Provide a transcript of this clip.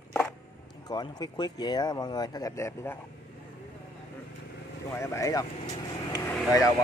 Còn nó khuyết khuyết vậy đó mọi người, nó đẹp đẹp vậy đó. Chứ không phải nó bể đâu. Rồi đầu.